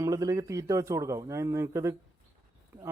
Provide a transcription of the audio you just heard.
നമ്മളിതിലേക്ക് തീറ്റ വെച്ച് കൊടുക്കാം. ഞാൻ നിങ്ങൾക്കത്.